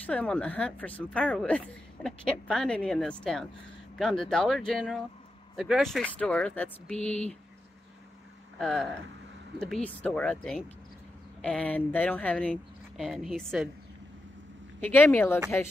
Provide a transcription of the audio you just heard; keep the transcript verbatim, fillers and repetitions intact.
Actually, I'm on the hunt for some firewood, and I can't find any in this town. Gone to Dollar General, the grocery store, that's B, uh, the B store, I think, and they don't have any. And he said, he gave me a location.